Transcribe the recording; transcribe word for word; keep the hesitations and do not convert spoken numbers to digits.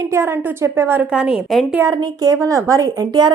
ఎన్టీఆర్ అంటూ చెప్పేవారు. కానీ ఎన్టీఆర్ ని కేవలం మరి ఎన్టీఆర్.